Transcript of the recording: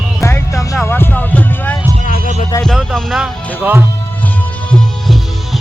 Guys, તમને અવાજ તો આવતો નહીં હોય, પણ આગળ બતાવી દઉં તમને. દેખો.